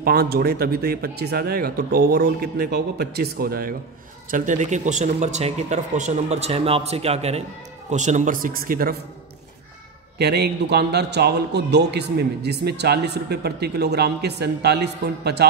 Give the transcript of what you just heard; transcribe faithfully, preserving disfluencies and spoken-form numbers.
पाँच जोड़े तभी तो ये पच्चीस आ जाएगा। तो ओवरऑल कितने का होगा, पच्चीस का हो जाएगा। चलते हैं देखिए क्वेश्चन नंबर छः की तरफ। क्वेश्चन नंबर छः में आपसे क्या कह रहे हैं, question number six की तरफ कह रहे हैं एक दुकानदार चावल को दो किस्में में, जिसमें चालीस रुपये प्रति किलोग्राम के सैंतालीस पॉइंट पचास।